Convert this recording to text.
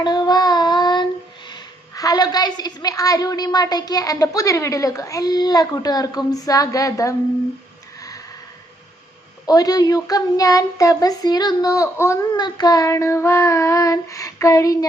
കാണുവാൻ. Hello guys, it's me Aruni മാട്ടയ്ക്ക്. എന്റെ പുതിയൊരു വീഡിയോയിലേക്ക് എല്ലാ കൂട്ടുകാർക്കും സ്വാഗതം. ഒരു യുഗം ഞാൻ തപസ്സിരുന്നു ഒന്ന് കാണുവാൻ. കഴിഞ്ഞ.